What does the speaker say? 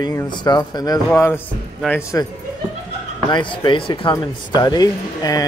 And stuff, and there's a lot of nice space to come and study. And